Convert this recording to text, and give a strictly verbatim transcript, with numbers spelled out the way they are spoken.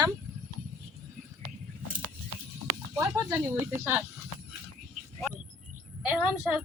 কয় পদ জানি হইছে শাক। এখন।